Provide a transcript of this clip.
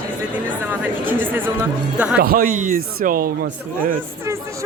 İzlediğiniz zaman hani ikinci sezonu daha Daha iyisi olması. Evet. Stresi.